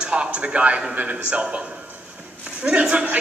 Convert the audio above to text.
Talk to the guy who invented the cell phone. I mean, that's what